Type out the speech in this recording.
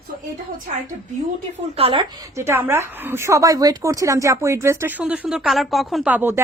So এটা হচ্ছে আরেকটা বিউটিফুল কালার, যেটা আমরা সবাই ওয়েট করছিলাম যে আপু এই ড্রেসটা সুন্দর সুন্দর কালার কখন পাবো।